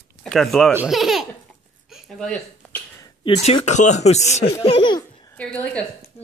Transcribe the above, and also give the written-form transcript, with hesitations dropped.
Go ahead, blow it. I go like this. You're too close. Here we go like this.